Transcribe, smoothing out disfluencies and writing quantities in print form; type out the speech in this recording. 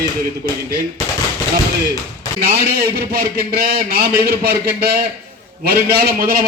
தெரிவித்துக் கொள்கின்றேன். நமது நாடே எதிர்பார்க்கின்ற, நாம் எதிர்பார்க்கின்ற வருங்கால முதலமைச்சர்.